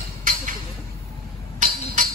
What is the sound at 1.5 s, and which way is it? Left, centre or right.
Music, right.